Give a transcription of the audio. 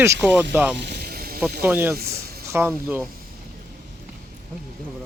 Zniżkę oddam pod koniec handlu. Dobra.